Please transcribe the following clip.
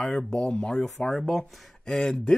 Fireball, Mario Fireball. And this